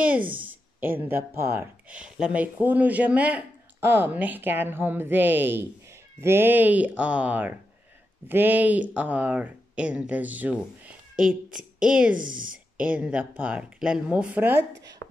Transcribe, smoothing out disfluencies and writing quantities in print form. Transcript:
Is in the park. لما يكونوا جمع بنحكي عنهم they. They are. They are in the zoo. It is in the park. للمفرد.